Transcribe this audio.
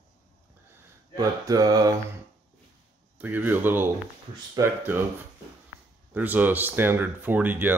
But to give you a little perspective, there's a standard 40-gallon.